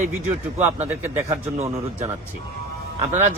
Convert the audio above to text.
এই ভিডিওটুকু আপনাদেরকে দেখার জন্য অনুরোধ জানাচ্ছি। আপনারা।